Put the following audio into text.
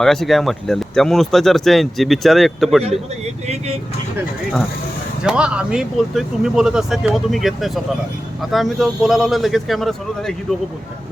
मगाशी काय म्हटलेलं, त्यामुळे नुसता चर्चा यांची, बिचारे एकटं पडले. एक एक एक एक. जेव्हा आम्ही बोलतोय, तुम्ही बोलत असताय, तेव्हा तुम्ही घेत नाही स्वतःला. आता आम्ही जो बोलायला लागलो, लगेच कॅमेरा चालू झाला, ही दोघं बोलताय.